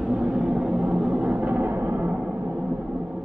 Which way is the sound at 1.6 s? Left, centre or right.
Right.